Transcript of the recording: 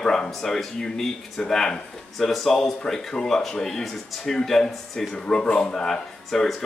Vibram, so it's unique to them. So the sole's pretty cool actually. It uses two densities of rubber on there, so it's